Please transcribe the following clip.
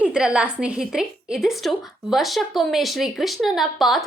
ಇದ್ರಲ್ಲ ಸ್ನೇಹಿತರೆ, ಇದಿಷ್ಟು ವರ್ಷಕ್ಕೊಮ್ಮೆ ಶ್ರೀಕೃಷ್ಣನ ಪಾದ.